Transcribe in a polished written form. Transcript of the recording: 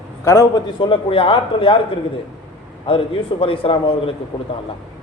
கனவு பற்றி சொல்லக்கூடிய ஆற்றல் யாருக்கு இருக்குது? அதற்கு யூசுப் அலைஹிஸ்ஸலாம் அவர்களுக்கு கொடுத்தான் அல்லாஹ்.